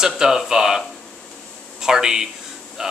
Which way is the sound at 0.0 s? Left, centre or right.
Centre.